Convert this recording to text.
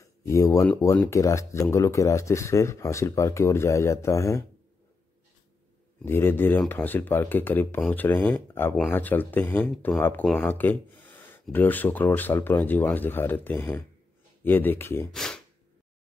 ये वन के रास्ते, जंगलों के रास्ते से फासिल पार्क की ओर जाया जाता है। धीरे धीरे हम फासिल पार्क के करीब पहुंच रहे हैं। आप वहां चलते हैं तो आपको वहां के 150 करोड़ साल पुराने जीवांश दिखा देते हैं। ये देखिए।